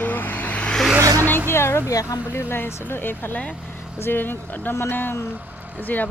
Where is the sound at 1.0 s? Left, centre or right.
Right.